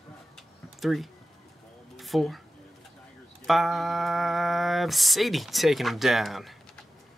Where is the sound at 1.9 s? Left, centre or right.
Centre.